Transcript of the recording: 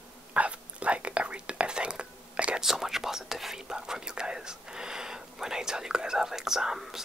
I've like every I think I get so much positive feedback from you guys when I tell you guys I have exams.